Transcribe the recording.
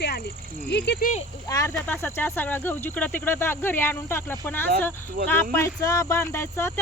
आली. ही किती अर्ध्या तासाच्या सगळा गहू जिकडं तिकडं घरी आणून टाकला, पण असं कापायचं, बांधायचं.